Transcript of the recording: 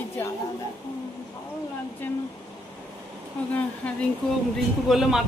জ্বালা দেখো, ভালো লাগছে না। রিঙ্কু রিঙ্কু বললো।